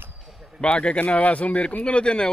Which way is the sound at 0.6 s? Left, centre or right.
Left.